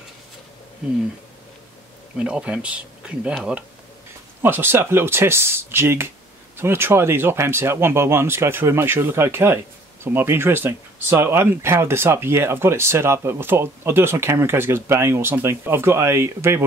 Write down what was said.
I mean, op amps couldn't be that hard. Right, so I've set up a little test jig. So I'm going to try these op amps out one by one, just go through and make sure they look okay. So it might be interesting. So I haven't powered this up yet. I've got it set up, but I thought I'll do this on camera in case it goes bang or something. I've got a variable